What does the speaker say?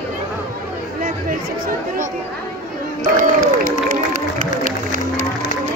Black belt.